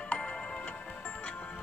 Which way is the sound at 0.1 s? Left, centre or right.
Left.